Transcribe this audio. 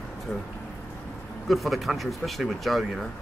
Good for the country, especially with Joe, you know.